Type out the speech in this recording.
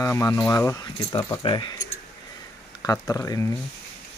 Manual, kita pakai cutter ini.